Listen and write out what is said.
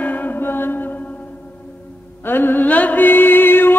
الذي.